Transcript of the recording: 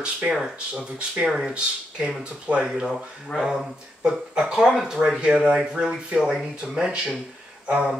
Experience came into play, you know. Right. But a common thread here that I really feel I need to mention.